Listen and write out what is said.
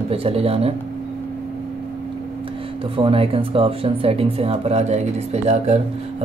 पे चले जाना है। तो फ़ोन आइकन्स का ऑप्शन सेटिंग से यहाँ पर आ जाएगी, जिस पे जाकर।